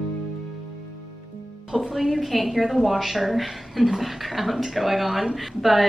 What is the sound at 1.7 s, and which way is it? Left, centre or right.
Speech, right.